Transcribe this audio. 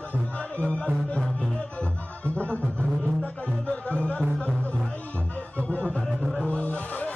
Gran ejemplar de gran jinete. Está cayendo el cabezal, amigos, hay que sofocar el reparo.